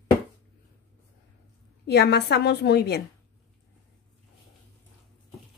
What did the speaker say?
Y amasamos muy bien.